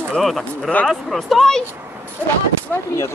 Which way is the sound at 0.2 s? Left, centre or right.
Centre.